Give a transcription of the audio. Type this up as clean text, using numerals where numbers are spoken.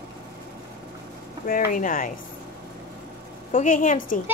Very nice. Go get Hamsty.